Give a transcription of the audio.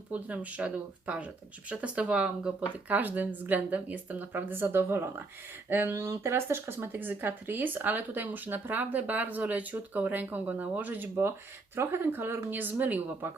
Pudrem szedł w parze, także przetestowałam go pod każdym względem, jestem naprawdę zadowolona. Teraz też kosmetyk z Catrice, ale tutaj muszę naprawdę bardzo leciutką ręką go nałożyć, bo trochę ten kolor mnie zmylił w opakowaniu.